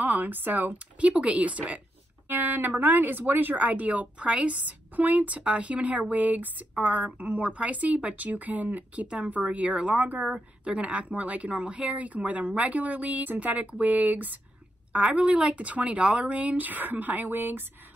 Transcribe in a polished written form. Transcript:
Long, so people get used to it. And number 9 is, what is your ideal price point? Human hair wigs are more pricey, but you can keep them for a year or longer. They're gonna act more like your normal hair. You can wear them regularly. Synthetic wigs, I really like the $20 range for my wigs.